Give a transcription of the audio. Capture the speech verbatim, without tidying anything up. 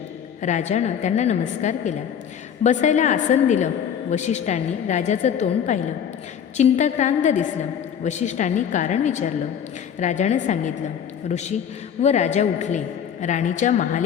राजानं त्यांना नमस्कार केला. बसायला आसन दिलं. वशिष्ठांनी राजाचं तोंड पाहिलं. चिंताक्रांत दिसलं. वशिष्ठांनी कारण विचारलं. राजानं सांगितलं. ऋषी व राजा उठले. राणीच्या महाले.